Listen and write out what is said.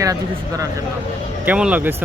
রাজি খুশি করার জন্য। কেমন লাগলো?